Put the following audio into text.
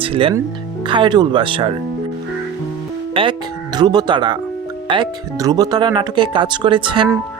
ছিলেন খায়রুল বাশার। এক ধ্রুবতারা। এক ধ্রুবতারা নাটকে কাজ করেছেন।